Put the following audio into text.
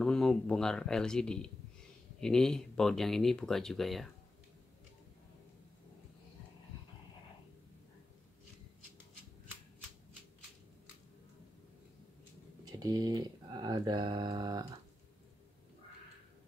Teman-teman mau bongkar LCD, ini baut yang ini buka juga ya. Jadi ada.